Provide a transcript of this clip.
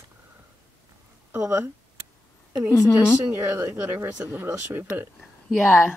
Olva, any suggestion? You're the glitter person. What else should we put? Yeah.